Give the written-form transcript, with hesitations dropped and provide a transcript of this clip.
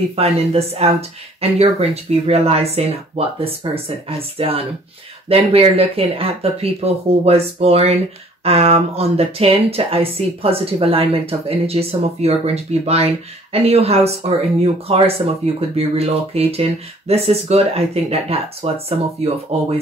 Finding this out, and you're going to be realizing what this person has done. Then we're looking at the people who was born on the 10th. I see positive alignment of energy. Some of you are going to be buying a new house or a new car. Some of you could be relocating. This is good. I think that that's what some of you have always